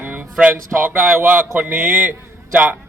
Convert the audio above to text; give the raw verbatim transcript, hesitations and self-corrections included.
Friends Talk ได้ว่าคนนี้จะ